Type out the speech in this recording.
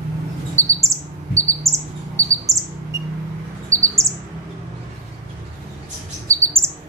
(no speech)